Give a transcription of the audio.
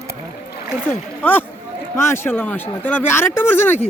পড়ছে? ও মাশাআল্লাহ মাশাআল্লাহ, তেলাপিয়া আরেকটা পড়ছে নাকি?